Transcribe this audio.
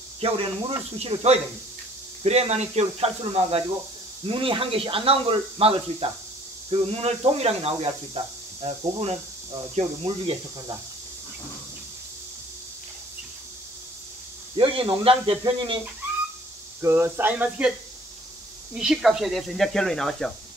겨울에는 물을 수시로 줘야 됩니다. 그래야만이 겨울 탈수를 막아가지고 눈이 한 개씩 안 나온 걸 막을 수 있다. 그리고 눈을 동일하게 나오게 할 수 있다. 그 부분은 겨울에 물주기에 속한다. 여기 농장 대표님이 그 샤인머스켓 이식값에 대해서 이제 결론이 나왔죠.